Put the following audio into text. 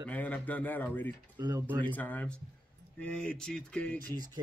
Man, I've done that already. Little buddy. 3 times. Hey, cheesecake. Cheesecake.